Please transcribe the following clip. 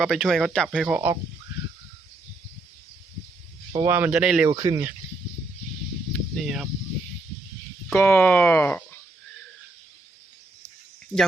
ก็ไปช่วยเขาจับให้เขาออก เพราะว่ามันจะได้เร็วขึ้นไง นี่ครับ ก็ ยัง